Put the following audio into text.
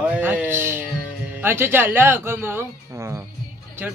Aco jalan ko mau.